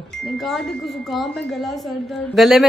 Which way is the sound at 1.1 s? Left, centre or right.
Centre.